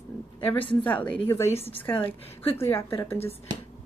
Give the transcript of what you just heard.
Ever since that lady, because I used to just kind of like quickly wrap it up and just